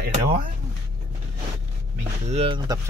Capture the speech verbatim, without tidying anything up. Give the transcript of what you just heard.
Ở đó mình cứ tập.